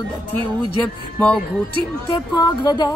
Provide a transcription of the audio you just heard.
Da ti uđem, mogu čim te pogledam.